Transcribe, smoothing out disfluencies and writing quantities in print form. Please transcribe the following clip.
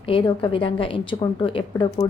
ఏదో ఒక విధంగా ఎంచుకుంటూ ఎప్పుడూ కూడా.